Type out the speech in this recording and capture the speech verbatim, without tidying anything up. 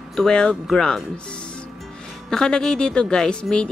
twelve grams. Nakalagay dito guys, made